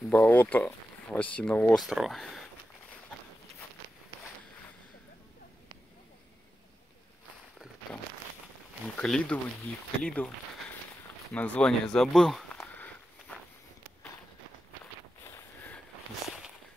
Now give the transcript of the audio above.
Болото Лосиного острова. Как там? Николидово, не Евклидово. Название забыл.